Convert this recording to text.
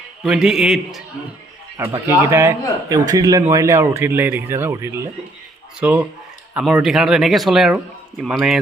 28। আৰু বাকীকেইটাই এই উঠি দিলে, নোৱাৰিলে আৰু উঠি দিলে, এই দেখিছে নহয়, উঠি দিলে। চ' আমাৰ ৰুটি খানাটো এনেকৈ চলে আৰু মানে।